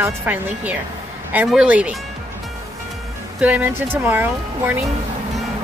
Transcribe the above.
Now it's finally here. And we're leaving. Did I mention tomorrow morning?